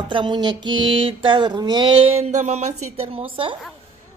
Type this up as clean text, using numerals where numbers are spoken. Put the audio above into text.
Otra muñequita durmiendo, mamacita hermosa.